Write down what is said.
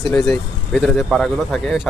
ছিল যে ভেতরে যে পাড়াগুলো থাকে।